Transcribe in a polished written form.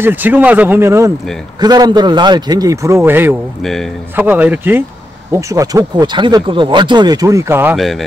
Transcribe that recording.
사실 지금 와서 보면은 네. 그 사람들은 나를 굉장히 부러워해요. 네. 사과가 이렇게 옥수가 좋고 자기들 것도 월등하게 좋으니까. 네네.